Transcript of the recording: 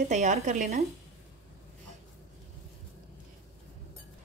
तैयार कर लेना है।